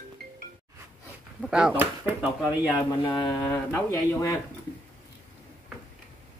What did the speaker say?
Bắt đầu. Tiếp tục là bây giờ mình đấu dây vô ha.